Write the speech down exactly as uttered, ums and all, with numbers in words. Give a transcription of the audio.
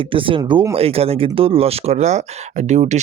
দেখতেছেন রুম, এইখানে কিন্তু লস্কররা ডিউটি।